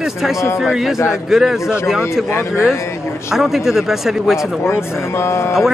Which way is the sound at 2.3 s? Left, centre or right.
Left.